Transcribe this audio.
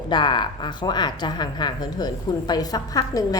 ดาบเขาอาจจะห่างๆเหินๆคุณไปสักพักหนึ่ง